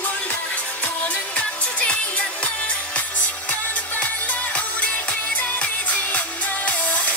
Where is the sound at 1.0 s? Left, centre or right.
Left.